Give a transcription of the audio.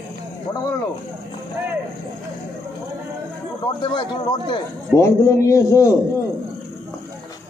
কটা বললো? ডট দে ভাই, দুটো ডট দে। বলগুলো নিয়ে এসো।